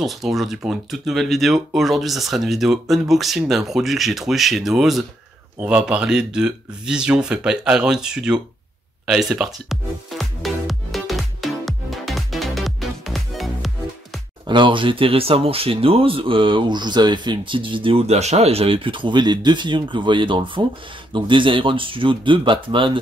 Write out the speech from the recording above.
On se retrouve aujourd'hui pour une toute nouvelle vidéo. Aujourd'hui, ça sera une vidéo unboxing d'un produit que j'ai trouvé chez Noz. On va parler de Vision fait par Iron Studio. Allez, c'est parti. Alors, j'ai été récemment chez Noz, où je vous avais fait une petite vidéo d'achat et j'avais pu trouver les deux figurines que vous voyez dans le fond. Donc des Iron Studio de Batman.